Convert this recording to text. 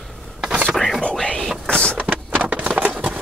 Scrambled eggs.